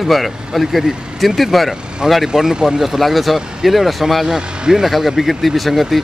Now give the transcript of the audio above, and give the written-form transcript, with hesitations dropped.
भएर अलिकति चिन्तित भएर अगाडि बढ्नुपर्ने जस्तो लाग्दछ। यसले एउटा समाजमा विभिन्न खालका विकृति विसङ्गति।